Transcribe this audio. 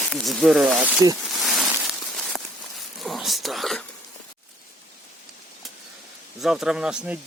Збирати. Ось так. Завтра в нас неділя.